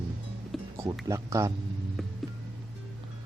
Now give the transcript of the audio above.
ขุดละกัน